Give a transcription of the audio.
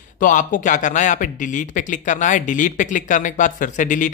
तो आपको क्या करना है, यहाँ पे डिलीट पे क्लिक करना है। डिलीट पे क्लिक करने के बाद फिर से डिलीट।